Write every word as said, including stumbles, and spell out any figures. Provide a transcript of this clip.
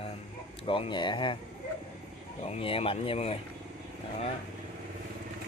Gọn nhẹ ha, gọn nhẹ mạnh nha mọi người. Đó.